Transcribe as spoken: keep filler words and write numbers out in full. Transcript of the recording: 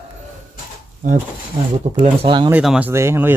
Nganggo tugelan selang ngono ya maksudnya ngono ya.